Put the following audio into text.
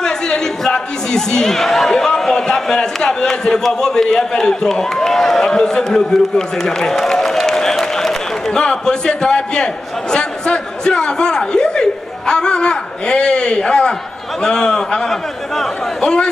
Merci de dire plaquiste ici. Devant portable, maintenant, si tu as besoin de téléphone, il faut venir faire le troc. Applaudissez pour le bureau qu'on ne sait jamais. Non, le policier travaille bien. Sinon avant là, avant là, hey, avant là. Non, avant là. Au moins.